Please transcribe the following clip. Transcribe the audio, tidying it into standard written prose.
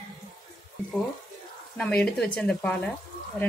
இப்போது நம்ம எடுத்து வச்ச அந்த பாலை